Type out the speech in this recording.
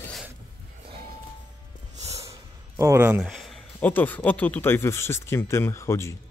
O rany. O to tutaj we wszystkim tym chodzi.